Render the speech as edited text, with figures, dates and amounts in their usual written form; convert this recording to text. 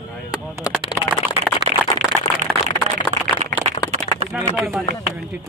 बहुत बहुत धन्यवाद आपको। कितना में दौड़ मारे? 72।